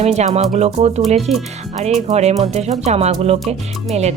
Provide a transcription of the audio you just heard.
আমি জামাগুলোকেও তুলেছি, আর এই ঘরের মধ্যে সব জামাগুলোকে মেলে।